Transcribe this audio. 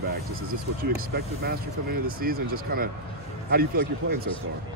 Back. Just, is this what you expected, Master, coming into the season? Just kind of, how do you feel like you're playing so far?